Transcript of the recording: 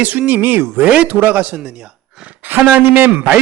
예수님이 왜 돌아가셨느냐? 하나님의